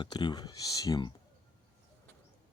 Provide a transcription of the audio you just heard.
Метрів 7.